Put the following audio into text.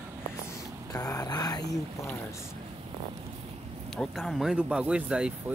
Caralho, parça. Olha o tamanho do bagulho, isso daí foi.